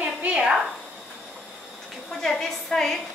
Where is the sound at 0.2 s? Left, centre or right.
Right.